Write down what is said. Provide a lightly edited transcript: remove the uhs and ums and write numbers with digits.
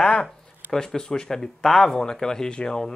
Aquelas pessoas que habitavam naquela região.